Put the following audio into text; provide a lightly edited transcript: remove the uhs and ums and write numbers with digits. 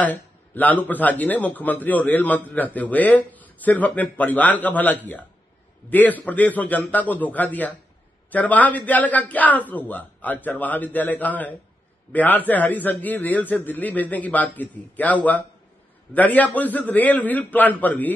है। लालू प्रसाद जी ने मुख्यमंत्री और रेल मंत्री रहते हुए सिर्फ अपने परिवार का भला किया, देश प्रदेश और जनता को धोखा दिया। चरवाहा विद्यालय का क्या हश्र हुआ? आज चरवाहा विद्यालय कहां है? बिहार से हरी सब्जी रेल से दिल्ली भेजने की बात की थी, क्या हुआ? दरियापुर स्थित rail wheel plant पर भी